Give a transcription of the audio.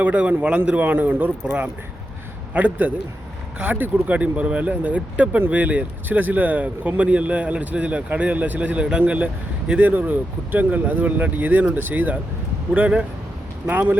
விட அவன் வளர்ந்துருவானு என்ற ஒரு பொறாமை. அடுத்தது காட்டி கொடுக்காட்டியும் பரவாயில்ல, அந்த எட்டப்பன் வேலையர் சில சில கொம்பனிகளில் அல்லது சில சில கடைகளில் சில சில இடங்களில் ஏதேனும் ஒரு குற்றங்கள் அது இல்லாட்டி ஏதேனும் ஒன்று செய்தால் உடனே நாமளே.